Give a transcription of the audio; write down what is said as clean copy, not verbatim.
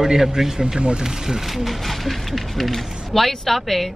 Already have drinks from Tim Hortons too. Why are you stopping?